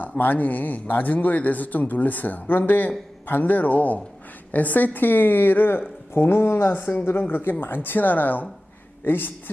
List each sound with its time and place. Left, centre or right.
0.2 s a man's voice: left